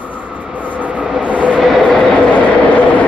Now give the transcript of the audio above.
(no speech)